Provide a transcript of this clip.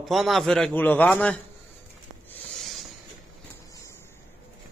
Opona wyregulowane.